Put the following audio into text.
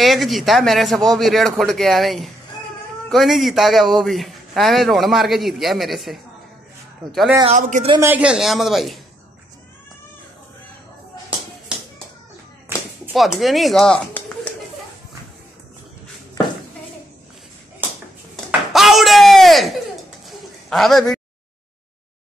एक जीता है मेरे से, वो भी रेड़ खुड़ के ਐਵੇਂ ही। कोई नहीं जीता गया, वो भी ਐਵੇਂ रोण मार के जीत गया मेरे से। तो चले, अब कितने मैच खेलने हैं अहमद भाई? भज के नहीं गा। आउट। आवे।